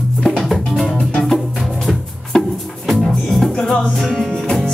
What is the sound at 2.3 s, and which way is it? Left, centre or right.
Music, centre.